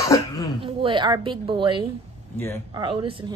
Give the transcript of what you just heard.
With our big boy. Yeah. Our oldest and